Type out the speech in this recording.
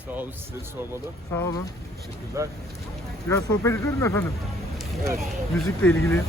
Sağ olun, sizleri sormalı. Sağ olun. Teşekkürler. Biraz sohbet edelim mi efendim? Evet. Müzikle ilgili.